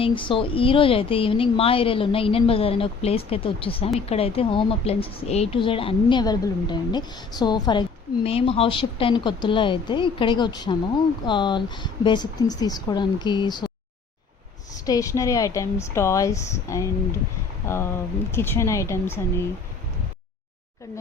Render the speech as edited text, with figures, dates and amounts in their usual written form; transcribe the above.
So ఈ రోజు అయితే ఈవినింగ్ మా ఏరియాలో ఉన్న ఇండియన్ బజార్ అనే ఒక ప్లేస్కి అయితే వచ్చేసాం. ఇక్కడైతే home appliances A to Z అన్నీ అవైలబుల్ ఉంటాయండి. సో ఫర్ మేము హౌస్ షిఫ్ట్ అయిన కొత్తలో అయితే ఇక్కడికి వచ్చాము బేసిక్ థింగ్స్ తీసుకోవడానికి. So stationery items, toys and kitchen items అని. ఇక్కడ.